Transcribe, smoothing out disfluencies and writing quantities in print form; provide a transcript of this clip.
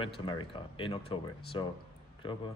Went to America in October. So October,